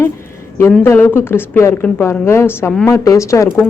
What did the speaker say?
எந்த அளவுக்கு கிறிஸ்பியாக இருக்குன்னு பாருங்கள். செம்ம டேஸ்ட்டாக இருக்கும்.